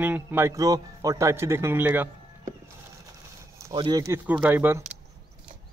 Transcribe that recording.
Micro और type सी देखने को मिलेगा। और ये एक स्क्रू ड्राइवर।